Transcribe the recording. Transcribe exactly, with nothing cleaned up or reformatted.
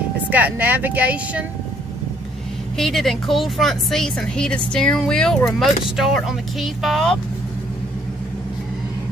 It's got navigation, heated and cooled front seats, and heated steering wheel, remote start on the key fob.